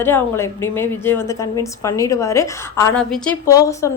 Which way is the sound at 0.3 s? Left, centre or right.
Centre.